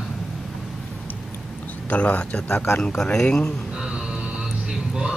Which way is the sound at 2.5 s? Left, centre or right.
Left.